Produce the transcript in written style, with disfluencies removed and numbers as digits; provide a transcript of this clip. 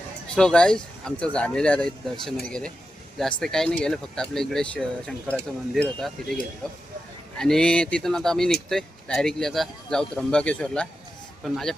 So guys, आमचं झालेलं आहे आता इथं दर्शन वगैरे. जास्त काही नाही गेलं, फक्त आपल्या इकडे शंकराचं मंदिर होता, तिथे गेलेलो आणि तिथून आता आम्ही निघतोय डायरेक्टली. आता जाऊ त्र्यंबकेश्वरला. पण माझ्या.